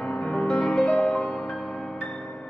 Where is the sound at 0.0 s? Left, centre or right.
Left.